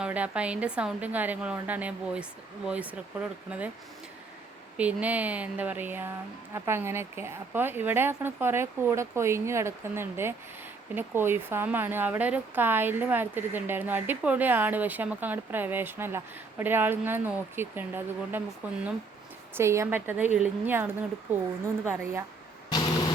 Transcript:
അവിടെ. അപ്പോൾ അതിന്റെ സൗണ്ടും കാര്യങ്ങളും കൊണ്ടാണ് ഞാൻ വോയിസ് റെക്കോർഡ് കൊടുക്കുന്നത്. പിന്നെ എന്താ പറയുക, അപ്പം അങ്ങനെയൊക്കെ. അപ്പോൾ ഇവിടെ ആക്കണ കുറേ കൂടെ കൊഴിഞ്ഞ് കിടക്കുന്നുണ്ട്. പിന്നെ കോഴി ഫാമാണ്. അവിടെ ഒരു കായലിന്റെ മാതിരത്തെ ഇതുണ്ടായിരുന്നു, അടിപൊളിയാണ്. പക്ഷെ നമുക്ക് അങ്ങോട്ട് പ്രവേശനമില്ല. അവിടെ ഒരാളിങ്ങനെ നോക്കി നിൽക്കുന്നുണ്ട്. അതുകൊണ്ട് നമുക്കൊന്നും ചെയ്യാൻ പറ്റാതെ ഇളിഞ്ഞ് അവിടെ നിന്ന് ഇങ്ങോട്ട് പോന്നു എന്ന് പറയാം.